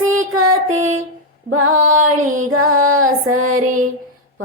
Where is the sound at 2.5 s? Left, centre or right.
Right.